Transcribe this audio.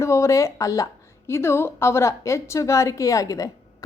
ಮಾಡುವವರೇ ಅಲ್ಲ. ಇದು ಅವರ ಹೆಚ್ಚುಗಾರಿಕೆಯಾಗಿದೆ.